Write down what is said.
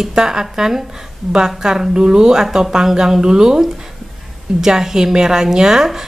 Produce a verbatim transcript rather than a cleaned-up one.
Kita akan bakar dulu atau panggang dulu jahe merahnya.